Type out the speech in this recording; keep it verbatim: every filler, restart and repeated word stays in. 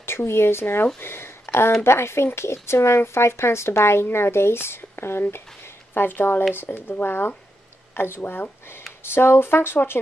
Two years now. Um, but I think it's around five pounds to buy nowadays, and five dollars as well. As well. So thanks for watching.